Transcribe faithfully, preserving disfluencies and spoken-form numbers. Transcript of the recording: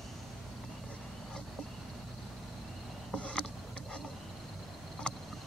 (no speech)